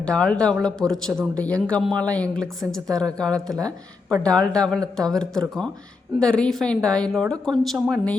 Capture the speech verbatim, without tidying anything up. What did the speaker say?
டால்டாவில் பொரிச்சது உண்டு. எங்கள் அம்மாலாம் எங்களுக்கு செஞ்சு தர காலத்தில் இப்போ டால்டாவில் தவிர்த்துருக்கோம். இந்த ரீஃபைண்ட் ஆயிலோடு கொஞ்சமாக நெய்.